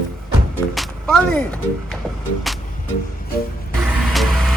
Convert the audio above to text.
빨리!